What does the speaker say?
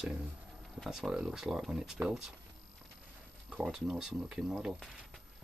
Soon. But that's what it looks like when it's built. Quite an awesome looking model.